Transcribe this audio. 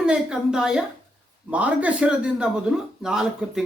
ಕಂದಾಯ ಮಾರ್ಗಶಿರದಿಂದ ಮೊದಲು 4 ತಿಂಗಳು.